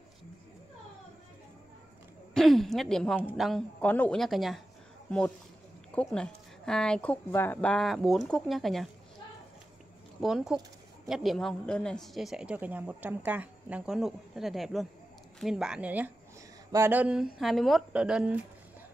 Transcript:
Nhất điểm hồng đang có nụ nha cả nhà. Một khúc này, hai khúc và 3 4 khúc nhá cả nhà. 4 khúc nhất điểm hồng. Đơn này chia sẻ cho cả nhà 100k, đang có nụ rất là đẹp luôn. Nguyên bản này nhé. Và đơn 21, đơn.